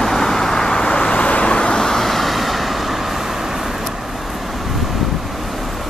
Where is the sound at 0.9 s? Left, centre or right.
Left.